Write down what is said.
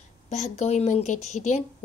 በህጋዊ መንገድ ሂደን።